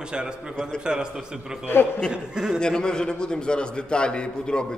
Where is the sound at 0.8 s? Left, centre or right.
Centre.